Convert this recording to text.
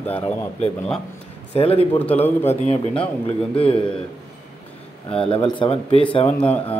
தாராளமாக அப்ளை பண்ணலாம். சேலரி பொறுத்தளவுக்கு பார்த்தீங்க அப்படின்னா உங்களுக்கு வந்து லெவல் 7 பே 7 தான்.